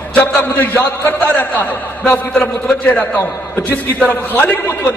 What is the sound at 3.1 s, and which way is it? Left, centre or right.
A man's voice, left.